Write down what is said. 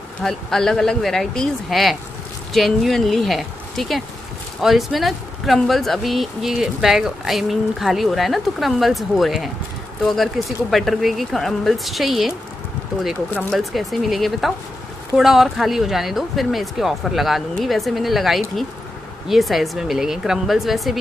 अलग अलग वेराइटीज़ है, जेन्युइनली है, ठीक है। और इसमें ना क्रम्बल्स, अभी ये bag I mean खाली हो रहा है ना, तो क्रम्बल्स हो रहे हैं। तो अगर किसी को बटर ग्रे की क्रम्बल्स चाहिए तो देखो क्रम्बल्स कैसे मिलेंगे बताओ। थोड़ा और खाली हो जाने दो, फिर मैं इसके ऑफ़र लगा दूंगी। वैसे मैंने लगाई थी, ये साइज़ में मिलेंगे क्रम्बल्स। वैसे भी।